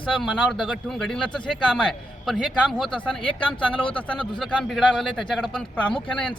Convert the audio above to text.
असं मनावर दगड ठेवून गडहिंग्लजच हे काम आहे. पण हे काम होत असताना, एक काम चांगलं होत असताना दुसरं काम बिघडायला लागलं, त्याच्याकडे पण प्रामुख्यानं यांचं.